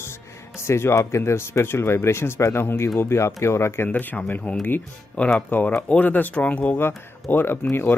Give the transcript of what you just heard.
उससे जो आपके अंदर स्पिरिचुअल वाइब्रेशंस पैदा होंगी वो भी आपके ऑरा के अंदर शामिल होंगी और आपका ऑरा और ज़्यादा स्ट्रांग होगा और अपनी ऑरा।